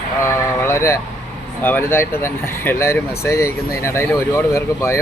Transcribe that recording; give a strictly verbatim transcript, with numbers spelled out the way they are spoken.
വളരെ വലുതായിട്ട് തന്നെ എല്ലാവരും മെസ്സേജ് അയക്കുന്നു. ഇതിനിടയിൽ ഒരുപാട് പേർക്ക് ഭയം.